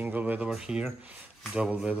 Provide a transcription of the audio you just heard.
Single bed over here, double bed.